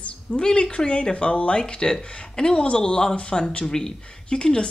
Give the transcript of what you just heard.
Really creative, I liked it, and it was a lot of fun to read. You can just